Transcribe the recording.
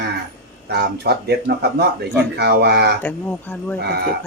ตามช็อตเด็ดเนาะครับเนาะได้ยินข่าวว่า แตงโมพารวยก็สิ